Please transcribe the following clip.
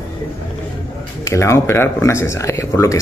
Que la van a operar por una cesárea, por lo que